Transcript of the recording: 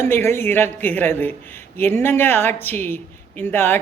குழந்தைகள் இறக்குகிறது. என்னங்க ஆட்சி இந்த?